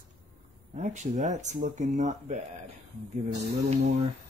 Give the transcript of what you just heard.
Actually, that's looking not bad. I'll give it a little more.